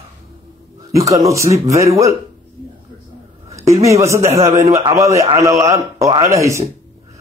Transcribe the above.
You cannot sleep very well. Ilmihiiba 3da habeenimo cabaaday caana la-aan oo caano haysan.